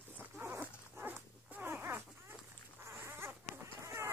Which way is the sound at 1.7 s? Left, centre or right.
Right.